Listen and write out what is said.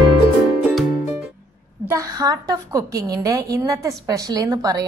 The heart of കുക്കിങ്ങിന്റെ ഇന്നത്തെ special എന്ന് പറയുന്നത്.